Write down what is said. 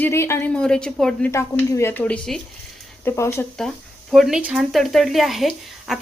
जिरी आणि मोहरीची फोडणी टाकून घेऊया थोडीशी. ते पाहू शकता, फोडणी छान तडतडली आहे. आता.